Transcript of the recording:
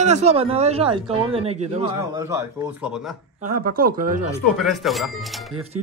Jedna slobodna ležaljka ovdje negdje da uzmem? Ima, evo ležaljka, ovo slobodna. Aha, pa koliko je ležaljka? 150 eura. Jeftino.